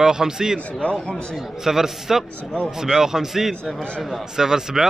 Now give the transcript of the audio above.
57 57 06 57 07 07.